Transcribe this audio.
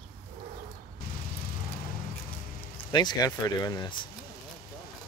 Thanks again for doing this. Yeah, no problem.